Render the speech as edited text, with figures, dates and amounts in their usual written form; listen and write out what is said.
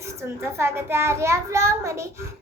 तुमचं स्वागत आहे आर्या व्लॉगमध्ये.